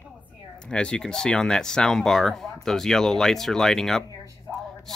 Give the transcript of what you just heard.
As you can see on that sound bar, those yellow lights are lighting up.